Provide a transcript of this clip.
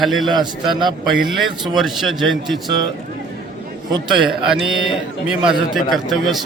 झालेलं असताना पहिलेच वर्ष जयंतीचं होतंय आणि मी माझं ते कर्तव्य.